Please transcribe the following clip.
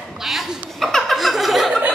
Last.